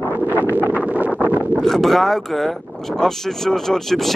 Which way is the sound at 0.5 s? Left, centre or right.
Right.